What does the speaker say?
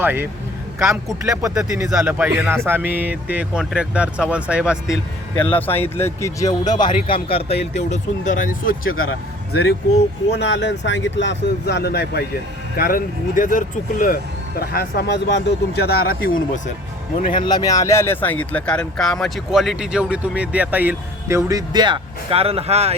आहे. काम कुठल्या पद्धतीने झालं पाहिजे आणि असं आम्ही ते कॉन्ट्रॅक्टदार चव्हाण साहेब असतील त्यांना सांगितलं की जेवढं भारी काम करता येईल तेवढं सुंदर आणि स्वच्छ करा. जरी कोण आलं आणि सांगितलं असं झालं नाही पाहिजे, कारण उद्या जर चुकलं तर हा समाज बांधव तुमच्या दारात येऊन बसेल. म्हणून ह्यांना मी आल्या आल्या सांगितलं, कारण कामाची क्वालिटी जेवढी तुम्ही देता येईल तेवढी द्या, कारण हा.